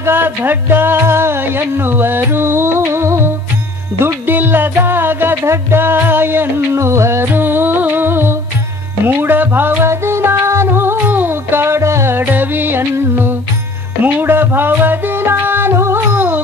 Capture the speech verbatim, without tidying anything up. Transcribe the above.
ದಡ್ಡ ಎನ್ನುವರು, ದುಡ್ಡಿಲ್ಲದಾಗ ದಡ್ಡ ಎನ್ನುವರು. ಮೂಢಭಾವದಿ ನಾನು ಕಾಡಡವಿಯನ್ನು, ಮೂಢಭಾವದಿ ನಾನು.